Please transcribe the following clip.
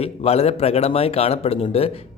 വളരെ പ്രകടമായി കാണപ്പെടുന്നുണ്ട്.